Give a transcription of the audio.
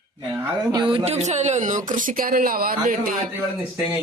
YouTube channel വന്നു, കൃഷിക്കാരുള്ള award കിട്ടി. നിശ്ചയം.